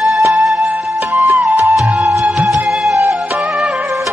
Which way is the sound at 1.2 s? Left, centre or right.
Right.